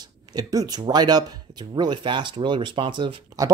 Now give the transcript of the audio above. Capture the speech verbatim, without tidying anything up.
It boots right up. It's really fast, really responsive. I bought